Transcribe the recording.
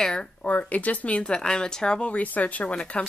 Or it just means that I'm a terrible researcher when it comes